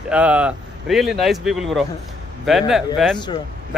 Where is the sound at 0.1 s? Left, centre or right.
Centre.